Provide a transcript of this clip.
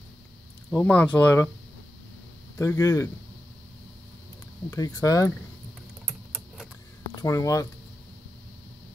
Little modulator. Do good. On peak side. 20 watt.